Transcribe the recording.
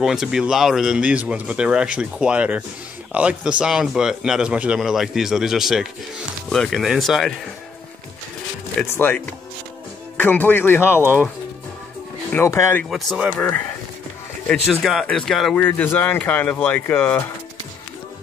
Going to be louder than these ones, but they were actually quieter. I liked the sound, but not as much as I'm gonna like these though. These are sick. Look, in the inside, it's like completely hollow. No padding whatsoever. It's got a weird design, kind of like.